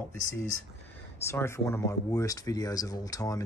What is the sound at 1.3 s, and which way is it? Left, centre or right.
Speech, centre.